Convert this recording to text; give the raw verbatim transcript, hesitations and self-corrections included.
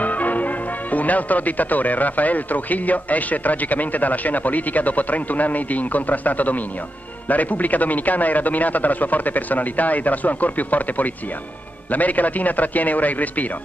Un altro dittatore, Rafael Trujillo, esce tragicamente dalla scena politica dopo trentuno anni di incontrastato dominio. La Repubblica Dominicana era dominata dalla sua forte personalità e dalla sua ancor più forte polizia. L'America Latina trattiene ora il respiro.